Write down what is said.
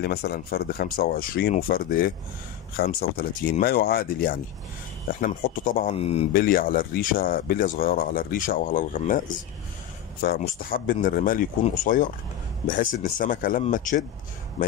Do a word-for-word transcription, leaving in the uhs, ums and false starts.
مثلا فرد خمسة وعشرين وفرد إيه خمسة وتلاتين، ما يعادل يعني. إحنا بنحط طبعا بليه على الريشة، بليه صغيرة على الريشة أو على الغماز، فمستحب ان الرمال يكون قصير بحيث ان السمكة لما تشد ما.